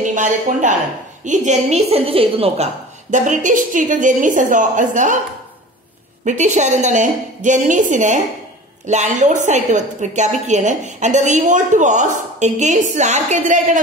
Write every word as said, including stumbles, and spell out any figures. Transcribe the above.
ജന്മിമാരെ കൊണ്ടാണ്. ഈ ജന്മീസ് എന്ത് ചെയ്തു നോക്കാം. The British treated Janmis as the ബ്രിട്ടീഷുകാരെന്താണ് ജന്മീസിനെ land lords ആയിട്ട് പ്രഖ്യാപിക്കുകയാണ്. And the revolt was against, ആർക്കെതിരായിട്ടാണ്?